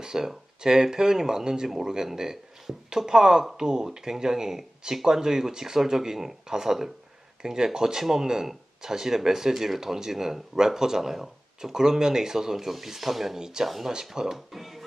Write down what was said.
제 표현이 맞는지 모르겠는데 투팍도 굉장히 직관적이고 직설적인 가사들, 굉장히 거침없는 자신의 메시지를 던지는 래퍼잖아요. 좀 그런 면에 있어서는 좀 비슷한 면이 있지 않나 싶어요.